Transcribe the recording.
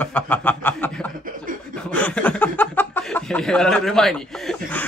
いや、やられる前に。